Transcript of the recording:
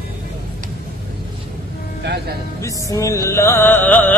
بسم الله.